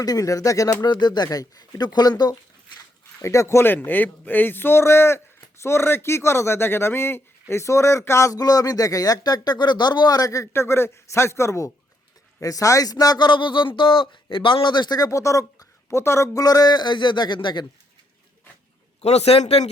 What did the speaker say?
Multimeter দেখেন, আপনাদের দেখাই, একটু খোলেন তো, এটা খোলেন। এই এই চোরে কি করা যায় দেখেন, আমি এই চোরের কাজগুলো আমি দেখাই, একটা একটা করে ধরবো আর এক একটা করে সাইজ করব। এই সাইজ না করা পর্যন্ত এই বাংলাদেশ থেকে প্রতারকগুলোরে, এই যে দেখেন দেখেন, কোনো সেন্ট টেন্ট।